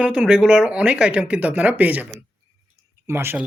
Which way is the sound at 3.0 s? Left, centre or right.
Right.